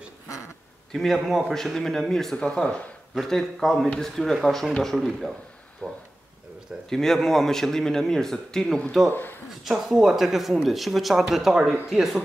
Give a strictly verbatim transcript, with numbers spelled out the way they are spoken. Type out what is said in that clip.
Ti më jep mua për qëllimin e mirë se ta thash. Vërtet ka midis këtyre ka shumë dashuri plak. Po, e vërtet. Ti më jep mua me qëllimin e mirë se ti nuk do se ç'a thua tek e fundit, shife ç'a atdhetari, ti je.